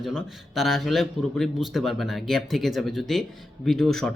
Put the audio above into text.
জন্য, তারা আসলে পুরোপুরি বুঝতে পারবে না, গ্যাপ থেকে যাবে যদি ভিডিও শর্ট।